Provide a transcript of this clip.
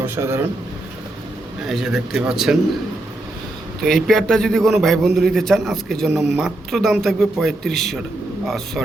অসাধারণ, এই যে দেখতে পাচ্ছেন। তো এই পেয়ারটা যদি কোনো ভাই বন্ধু নিতে চান, আজকের জন্য মাত্র দাম থাকবে 3500 টাকা, সরি।